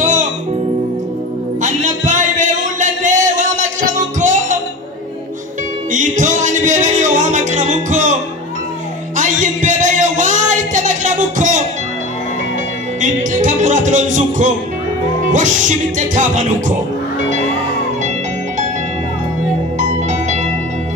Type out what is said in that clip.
አነባይ ቤውለኔ ዋ መቅረቡኮ ኢቶ አንቤበዮ ዋ መቅረቡኮ አይም ቤበዮ ዋ ኢተ መቅረቡኮ ኢጥ ከቁራት ሎንሱኮ ወሽምጤ ታበኑኮ።